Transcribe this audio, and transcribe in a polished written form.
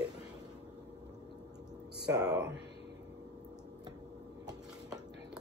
So.